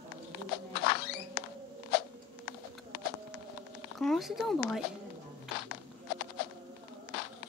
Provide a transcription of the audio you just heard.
कहाँ से जाऊँ भाई?